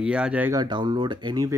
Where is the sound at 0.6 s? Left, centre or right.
Right.